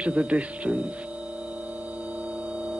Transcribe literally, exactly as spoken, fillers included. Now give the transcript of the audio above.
To the distance.